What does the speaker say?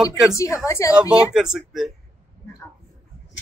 अच्छी हवा चल रही है। वॉक कर सकते हैं।